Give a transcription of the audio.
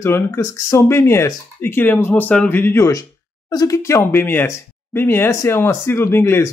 Eletrônicas que são BMS e queremos mostrar no vídeo de hoje. Mas o que é um BMS? BMS é uma sigla do inglês.